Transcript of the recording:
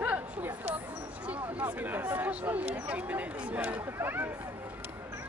Yeah. 2 minutes.